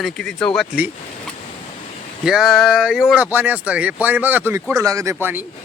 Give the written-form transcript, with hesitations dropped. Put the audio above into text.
आणि किती चव घातली. या एवढं पाणी असतं का? हे पाणी बघा तुम्ही, कुठं लागत आहे पाणी.